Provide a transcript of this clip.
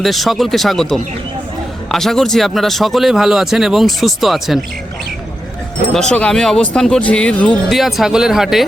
সকলকে স্বাগতম। আশা করছি আপনারা সকলেই ভালো আছেন এবং সুস্থ আছেন। দর্শক, আমি অবস্থান করছি রূপদিয়া ছাগলের হাটে।